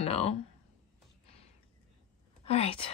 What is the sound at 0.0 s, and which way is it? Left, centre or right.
Speech, centre.